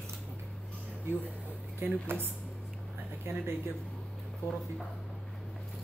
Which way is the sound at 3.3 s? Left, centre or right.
Right.